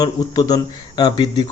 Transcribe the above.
উৎপাদন বৃদ্ধি।